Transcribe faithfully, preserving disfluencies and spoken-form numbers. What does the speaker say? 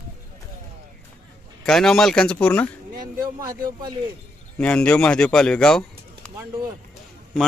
काय नाव मालकांचं पूर्ण? ज्ञानदेव महादेव पालवे. ज्ञानदेव महादेव पालवे. गाव? मांडव.